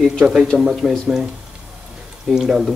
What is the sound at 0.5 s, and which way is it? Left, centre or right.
Speech, right.